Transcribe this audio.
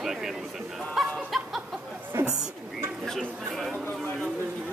Back in with a knife. Beans and.